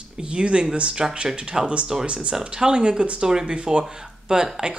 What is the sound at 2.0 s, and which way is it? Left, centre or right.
Speech, right.